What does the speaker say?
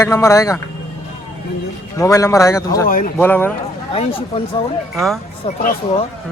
एक नंबर आहे का? म्हणजे? मोबाईल नंबर आहे का तुमचा? हो, आहे ना. बोला बरं. 8055 1716.